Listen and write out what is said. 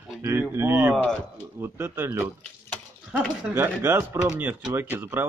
Ебать. Вот это лед. Газпромнефть, чуваки, заправляйте.